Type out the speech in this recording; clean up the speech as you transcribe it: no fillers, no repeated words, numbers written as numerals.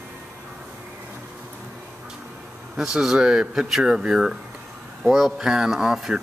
This is a picture of your oil pan off your